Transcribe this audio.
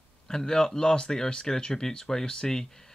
And lastly are skill attributes, where you'll see